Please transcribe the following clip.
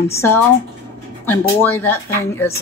Sell. And boy, that thing is